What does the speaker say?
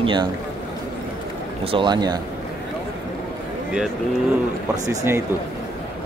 Musolanya. Dia tuh persisnya itu.